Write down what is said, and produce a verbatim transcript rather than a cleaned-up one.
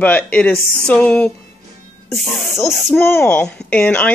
But it is so, so small, and I